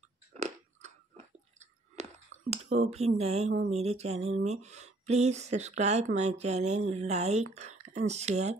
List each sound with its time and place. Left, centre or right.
0.3 s chewing: right
2.0 s a sound: right
2.5 s speech: right